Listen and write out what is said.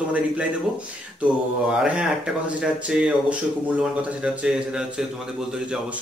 তোমাদের রিপ্লাই দেবো। তো আর হ্যাঁ, একটা কথা যেটা হচ্ছে অবশ্যই খুব মূল্যবান কথা, সেটা হচ্ছে তোমাদের বলতে হচ্ছে যে অবশ্যই।